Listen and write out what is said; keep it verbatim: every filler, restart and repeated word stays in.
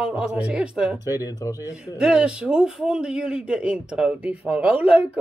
Als als eerste. De tweede intro als eerste. Dus hoe vonden jullie de intro? Die van Ro leuker?